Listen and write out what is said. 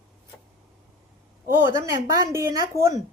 โอ้ตำแหน่งบ้านดีนะคุณ